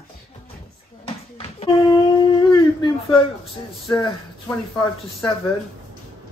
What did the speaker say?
Evening, folks. It's 25 to 7.